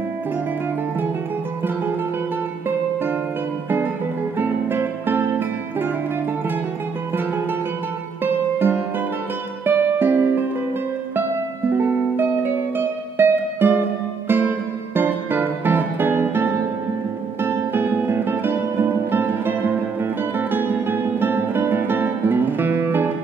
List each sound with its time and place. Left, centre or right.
3.6 s music: right
8.2 s music: right
11.7 s music: right
17.4 s guitar: right